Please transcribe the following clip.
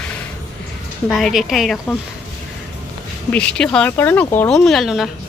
বাইরেটা এরকম, বৃষ্টি হওয়ার পরও না গরম গেল না।